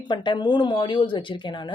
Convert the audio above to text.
பண்ணிட்டேன். 3 மாடியூல்ஸ் வச்சுருக்கேன் நான்.